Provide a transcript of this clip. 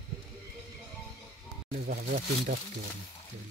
Wah, wah, tindak.